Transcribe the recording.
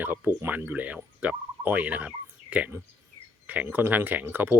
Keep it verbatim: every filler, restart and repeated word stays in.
เขาปลูกมันอยู่แล้วกับอ้อยนะครับ แข็ง แข็งค่อนข้างแข็งข้าวโพด